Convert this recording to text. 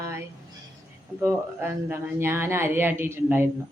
Hi. അപ്പോൾ എന്താണ്, ഞാൻ അരി ആട്ടിയിട്ടുണ്ടായിരുന്നു.